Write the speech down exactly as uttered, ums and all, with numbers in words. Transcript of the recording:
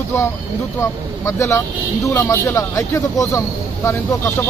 హిందుత్వ హిందుత్వ మధ్యలో, హిందువుల మధ్యలో ఐక్యత కోసం తాను ఎంతో కష్టప.